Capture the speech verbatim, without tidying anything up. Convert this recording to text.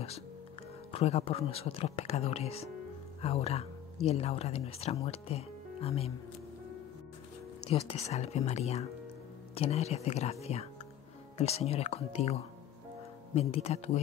Ruega por nosotros pecadores, ahora y en la hora de nuestra muerte. Amén. Dios te salve María, llena eres de gracia, el Señor es contigo. Bendita tú